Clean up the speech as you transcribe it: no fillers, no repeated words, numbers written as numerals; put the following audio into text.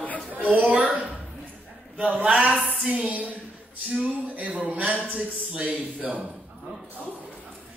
Or the last scene to a romantic slave film.